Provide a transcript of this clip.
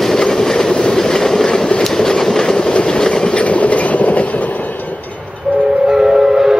(no speech)